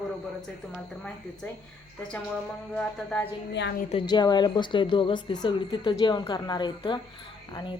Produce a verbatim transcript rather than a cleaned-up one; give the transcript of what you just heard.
बरोबरच आहे, तुम्हाला तर माहितीच आहे. त्याच्यामुळं मग आता दाजी मी आम्ही इथं जेवायला बसलोय दोघंच, ती सगळी तिथं जेवण करणार आहे इथं. आणि.